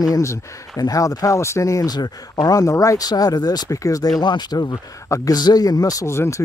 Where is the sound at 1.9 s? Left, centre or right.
Left.